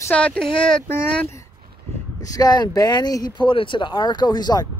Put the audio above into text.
Upside the head, man. This guy in Banny, he pulled into the Arco. He's like,